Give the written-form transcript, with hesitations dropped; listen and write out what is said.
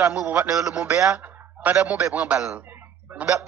M rive yon patnè rele Bonbè a, pandan Bonbè pran bal. Bonbè ap.